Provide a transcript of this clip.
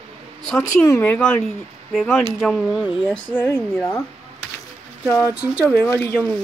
4층 메가리자몽 ES입니다. 자, 진짜 메가리자몽.